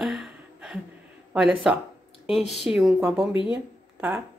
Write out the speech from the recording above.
Olha só, enchi um com a bombinha, tá?